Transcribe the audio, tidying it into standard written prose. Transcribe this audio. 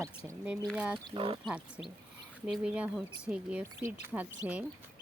বেবিরা কি খাচ্ছে? বেবিরা হচ্ছে গিয়ে ফিড খাচ্ছে।